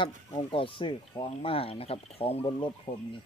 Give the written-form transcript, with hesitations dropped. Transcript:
ครับผมก็ซื้อของมานะครับ ของบนรถผมนี่